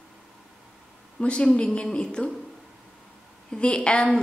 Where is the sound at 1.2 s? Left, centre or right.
Centre.